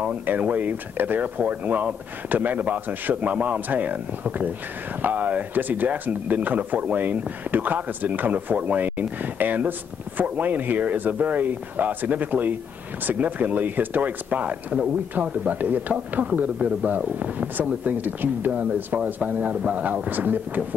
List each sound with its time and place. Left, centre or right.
0.3 s speech: right